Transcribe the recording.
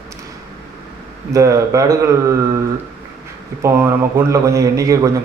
இந்த பேர்டுகள் இப்போ நம்ம கூண்டில் கொஞ்சம் எண்ணிக்கை கொஞ்சம்.